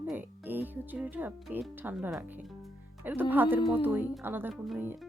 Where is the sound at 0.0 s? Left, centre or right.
Centre.